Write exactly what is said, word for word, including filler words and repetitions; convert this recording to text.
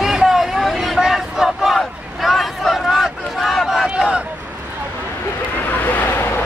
Univers popor, transformat în abator.